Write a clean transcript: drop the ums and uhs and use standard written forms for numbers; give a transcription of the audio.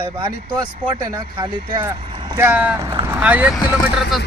साहेब. आणि तो स्पॉट आहे ना खाली त्या त्या हा 1 किलोमीटरचा.